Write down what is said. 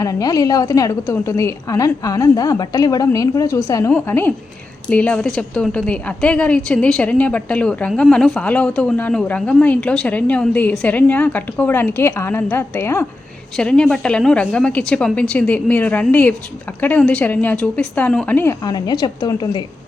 అనన్య లీలావతిని అడుగుతూ ఉంటుంది. ఆనంద బట్టలు ఇవ్వడం నేను కూడా చూశాను అని లీలావతి చెప్తూ ఉంటుంది. అత్తయ్య గారు ఇచ్చింది శరణ్య బట్టలు, రంగమ్మను ఫాలో అవుతూ ఉన్నాను. రంగమ్మ ఇంట్లో శరణ్య ఉంది. శరణ్య కట్టుకోవడానికి ఆనంద అత్తయ్య శరణ్య బట్టలను రంగమ్మకిచ్చి పంపించింది. మీరు రండి, అక్కడే ఉంది శరణ్య, చూపిస్తాను అని అనన్య చెప్తూ ఉంటుంది.